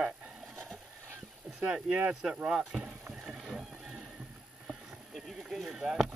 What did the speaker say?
It's that, yeah, it's that rock. Yeah. If you could get your back.